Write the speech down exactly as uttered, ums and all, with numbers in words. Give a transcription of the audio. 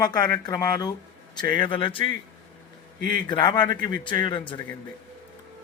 కార్యక్రమాలు చేయదలచి ఈ గ్రామానికి విచ్చేయడం జరిగింది.